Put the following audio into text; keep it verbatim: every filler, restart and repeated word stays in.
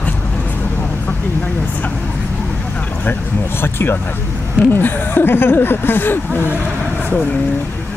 あれ、もう覇気がない。うん、うん、そうね。